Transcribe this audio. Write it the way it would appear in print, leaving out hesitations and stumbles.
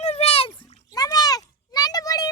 Friends, நம்ம நண்டு பொடி.